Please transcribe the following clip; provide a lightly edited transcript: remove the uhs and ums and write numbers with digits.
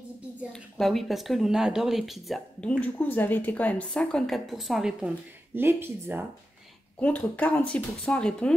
Pizza, je crois. Bah oui, parce que Luna adore les pizzas. Donc du coup, vous avez été quand même 54% à répondre les pizzas contre 46% à répondre.